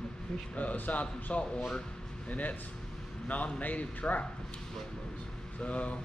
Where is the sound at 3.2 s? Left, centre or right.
Left.